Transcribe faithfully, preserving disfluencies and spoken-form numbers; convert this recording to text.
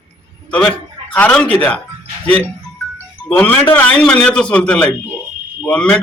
তবে কারণ কিটা যে গভর্নমেন্টের আইন মানিয়ে তো চলতে লাগবো। গভর্নমেন্ট।